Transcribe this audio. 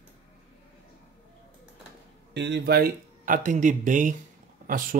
Ele vai atender bem a sua.